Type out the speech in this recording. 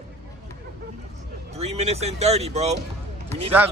3 minutes and 30, bro. We need